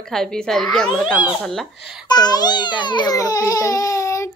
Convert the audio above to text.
ଖାଇ ପିଇ ସାରିକି ଆମର କାମ ସରିଲା। ତ ଏଇଟା ହିଁ ଆମର ଫ୍ରି ଟାଇମ୍।